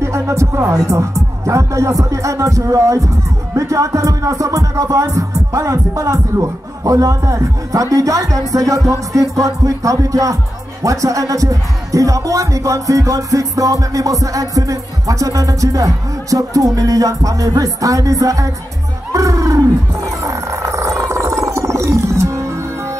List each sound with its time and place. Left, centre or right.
0.0 s speech: right
3.5 s music: right
19.1 s a sound: right
20.2 s wild animals: right